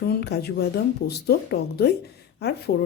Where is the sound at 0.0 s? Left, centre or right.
Left.